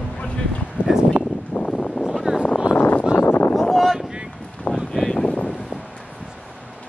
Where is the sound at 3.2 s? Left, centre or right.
Left.